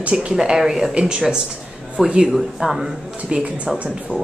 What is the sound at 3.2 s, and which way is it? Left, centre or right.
Speech, right.